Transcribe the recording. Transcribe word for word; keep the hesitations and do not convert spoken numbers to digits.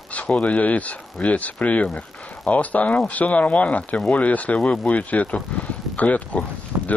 схода яиц в яйцеприемник. А в остальном все нормально, тем более, если вы будете эту клетку